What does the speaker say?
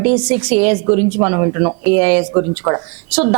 26 AS గురించి మనం వింటున్నాం, AIS గురించి కూడా. సో.